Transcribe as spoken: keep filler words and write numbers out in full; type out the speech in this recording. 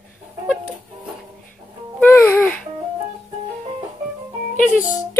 What the? This is